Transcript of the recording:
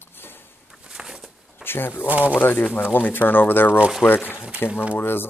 Chapter, oh, what did I do with my, let me turn over there real quick. I can't remember what it is.